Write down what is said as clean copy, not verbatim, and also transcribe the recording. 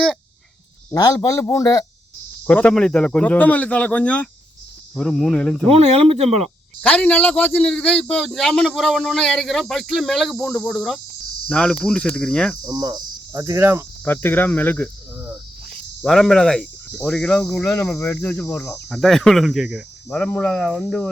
4 பல்லு பூண்டு, கொத்தமல்லி தழை கொஞ்சம், கொத்தமல்லி தழை கொஞ்சம், ஒரு 3 எலுமிச்சம், 3 எலுமிச்சம்பழம். கறி நல்லா கோச்சின்னு இருக்குது. இப்போ ஜாமனை பூரா ஒன்று ஒன்றா இறக்கிறோம். ஃபஸ்ட்டில் மிளகு பூண்டு போட்டுக்கிறோம். 4 பூண்டு சேர்த்துக்கிறீங்க. ஆமாம், 10 கிராம். 10 கிராம் மிளகு. வரமிளகாய் 1 கிலோவுக்கு உள்ள நம்ம இப்போ எடுத்து வச்சு போடுறோம். அதான் எவ்வளோன்னு கேட்குறேன். வரமிளகாய் வந்து.